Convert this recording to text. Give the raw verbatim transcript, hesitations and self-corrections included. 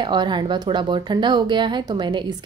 और हांडवा थोड़ा बहुत ठंडा हो गया है, तो मैंने इसके।